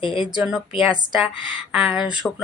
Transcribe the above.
এর জন্য পেঁয়াজটা শুকনো।